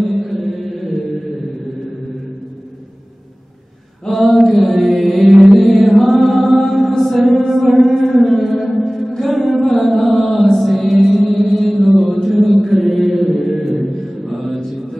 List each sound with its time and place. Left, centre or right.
0.0 s chant: centre
4.0 s mantra: centre
6.6 s chant: centre
7.0 s mantra: centre
7.8 s music: centre
9.6 s music: centre
9.8 s mantra: centre
13.6 s music: centre
14.0 s mantra: centre